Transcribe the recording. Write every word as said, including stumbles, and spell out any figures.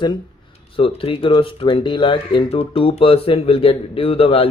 So three crores twenty lakh into two percent will get you the value.